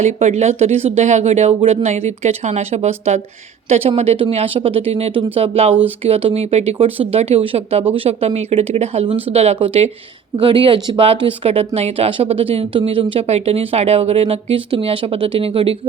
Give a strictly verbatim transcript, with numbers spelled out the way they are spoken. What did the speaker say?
खाली पडल्या तरीसुद्धा ह्या घड्या उघडत नाहीत, इतक्या छान अशा बसतात. त्याच्यामध्ये तुम्ही अशा पद्धतीने तुमचा ब्लाऊज किंवा तुम्ही पेटीकोटसुद्धा ठेवू शकता. बघू शकता मी इकडे तिकडे हलवूनसुद्धा दाखवते, घडी अजिबात विस्कटत नाही. तर अशा पद्धतीने तुम्ही तुमच्या पैठणी साड्या वगैरे नक्कीच तुम्ही अशा पद्धतीने घडी.